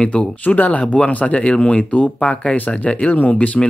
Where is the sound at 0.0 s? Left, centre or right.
Left.